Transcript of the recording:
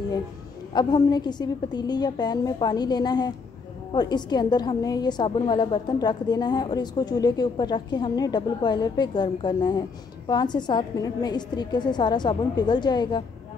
है। अब हमने किसी भी पतीली या पैन में पानी लेना है और इसके अंदर हमने ये साबुन वाला बर्तन रख देना है और इसको चूल्हे के ऊपर रख के हमने डबल बॉयलर पे गर्म करना है। 5 से 7 मिनट में इस तरीके से सारा साबुन पिघल जाएगा।